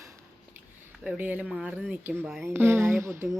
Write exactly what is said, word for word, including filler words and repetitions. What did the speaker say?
എവിടെയെങ്കിലും മാറി നിൽക്കുമ്പോൾ അതിന്റേതായ ബുദ്ധിമുട്ട്.